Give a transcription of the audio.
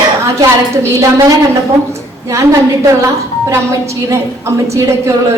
ആ ക്യാരക്ടർ ലീലാമ്മേനെ കണ്ടപ്പോൾ ഞാൻ കണ്ടിട്ടുള്ള ഒരു അമ്മച്ചിയുടെ ഒക്കെ ഉള്ള.